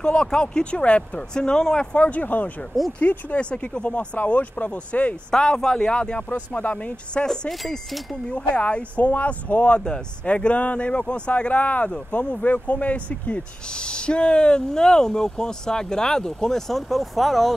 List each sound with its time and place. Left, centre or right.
0.0 s speech: centre
5.3 s speech: centre
7.2 s speech: centre
8.3 s speech: centre